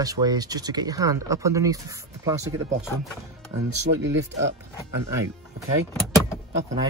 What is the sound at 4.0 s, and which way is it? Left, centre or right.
Speech, right.